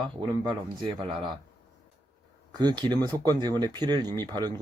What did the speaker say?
오른발 엄지에 발라라. 그 기름은 속건제물의 피를 이미 바른.